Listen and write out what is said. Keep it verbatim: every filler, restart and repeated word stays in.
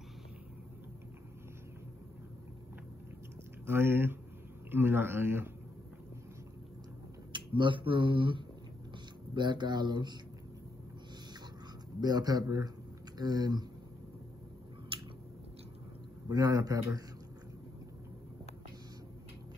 Onion, I mean not onion, mushroom, black olives, bell pepper, and banana peppers.